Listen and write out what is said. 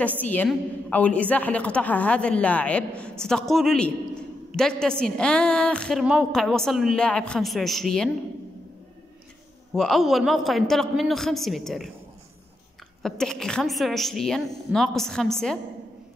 س أو الإزاحة اللي قطعها هذا اللاعب، ستقول لي دلتا س آخر موقع وصل له اللاعب 25، وأول موقع انطلق منه 5 متر، فبتحكي 25 ناقص 5.